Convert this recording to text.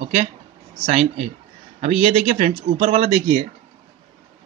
Okay, sine A. अभी ये देखिए फ्रेंड्स, ऊपर वाला देखिए।